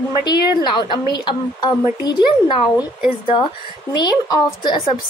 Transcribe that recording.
Material noun. A material noun is the name of the